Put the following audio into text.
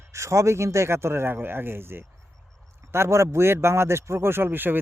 সবই কিন্তু ৭১-এর আগে হয়েছে। তারপরে বুয়েট, বাংলাদেশ প্রকৌশল বিশ্ববিদ্যালয়।